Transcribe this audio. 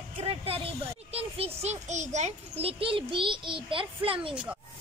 Secretary bird, African fishing eagle, little bee eater, flamingo.